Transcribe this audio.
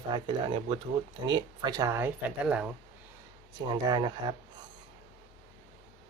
ขึ้นแล้วเนี่ยบลูทูธอันนี้ไฟฉายแฟลชด้านหลัง ใช้งานได้นะครับ